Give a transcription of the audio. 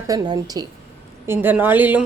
நன்றி. இந்த நாளிலும்.